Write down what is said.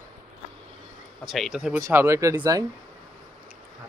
আচ্ছা, এটা থাকবে হচ্ছে আরও একটা ডিজাইন।